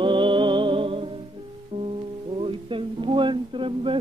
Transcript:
Hoy te encuentro en vez.